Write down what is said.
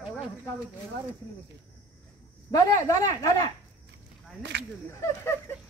দাঁড়া দাঁড়া দাঁড়া।